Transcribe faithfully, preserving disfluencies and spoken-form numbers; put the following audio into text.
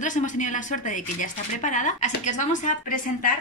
Nosotros hemos tenido la suerte de que ya está preparada, así que os vamos a presentar.